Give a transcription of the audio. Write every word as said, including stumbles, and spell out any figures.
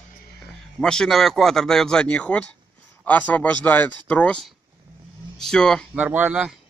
Машина-эвакуатор дает задний ход, освобождает трос. Все нормально.